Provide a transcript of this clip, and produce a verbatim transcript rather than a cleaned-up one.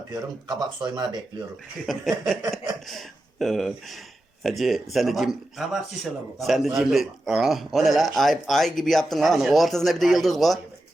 Yapıyorum. Kabak soymaya bekliyorum. Ee, Hacı sen de cim Kabakçı şöyle bu. sen de cimri. Aa, o ne la? Ay, ay gibi yaptın lan. Ortasına bir de yıldız koy.